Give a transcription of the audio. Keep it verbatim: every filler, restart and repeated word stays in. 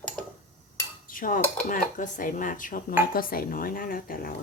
ชอบมากก็ใส่มากชอบน้อยก็ใส่น้อยนะแล้วแต่เรา